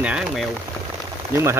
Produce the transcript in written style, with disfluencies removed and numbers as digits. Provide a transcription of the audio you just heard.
Nã con mèo. Nhưng mà.